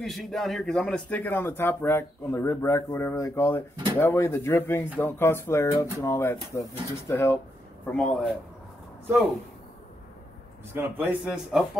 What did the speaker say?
Sheet down here because I'm going to stick it on the top rack, on the rib rack or whatever they call it. That way the drippings don't cause flare-ups and all that stuff. It's just to help from all that. So, I'm just going to place this up.